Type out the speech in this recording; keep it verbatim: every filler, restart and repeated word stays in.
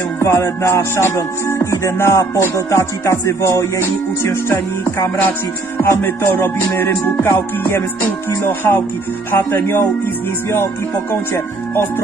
Walę na szablon, idę na podotaci, tacy wojeni, uciężczeni kamraci. A my to robimy rymbukałki, jemy z pół kilo chałki, chatę mią i z niej z nią i po kącie ostro.